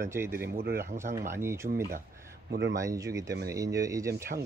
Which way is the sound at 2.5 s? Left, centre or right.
Right.